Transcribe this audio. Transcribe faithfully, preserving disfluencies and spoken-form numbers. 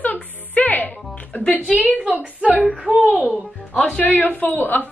Looks sick. The jeans look so cool. I'll show you a full, a